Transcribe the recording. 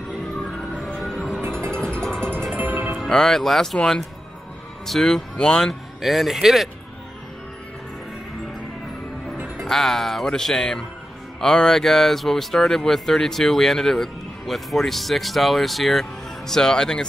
All right, last one. 2, 1, and hit it. Ah, what a shame. All right, guys. Well, we started with 32. We ended it with $46 here. So I think it's